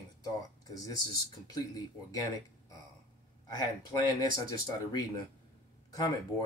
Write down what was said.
Of thought, because this is completely organic. I hadn't planned this. I just started reading the comment board.